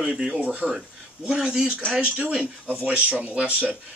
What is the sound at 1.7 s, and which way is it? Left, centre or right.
Speech, right.